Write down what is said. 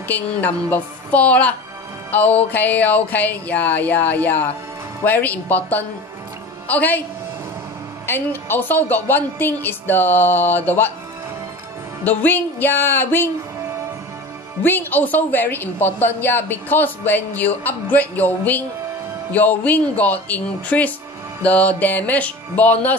Number 4 lah. Okay, yeah. Very important. Okay. And also got one thing is the what? The wing, yeah, wing. Wing also very important, yeah, because when you upgrade your wing, your wing got increase the damage bonus.